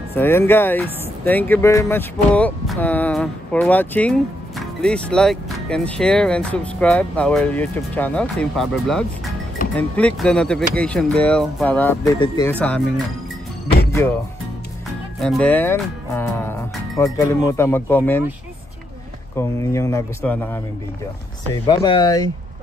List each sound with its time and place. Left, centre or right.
0.1 s speech: centre
15.1 s speech: centre
19.3 s speech: centre
21.8 s speech: centre